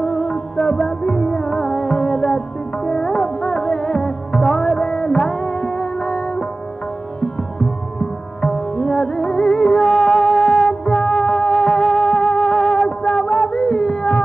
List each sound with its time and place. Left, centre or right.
0.0 s music: left
8.4 s music: left
9.8 s music: centre
12.8 s a sound: centre